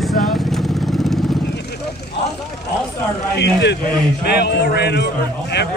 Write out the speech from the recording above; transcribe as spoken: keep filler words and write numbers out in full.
Up. I'll, I'll start right next to J H. They all ran over.